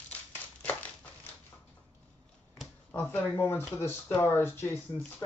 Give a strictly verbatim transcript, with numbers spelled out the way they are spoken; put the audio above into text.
Authentic Moments for the Stars, Jason Spezza.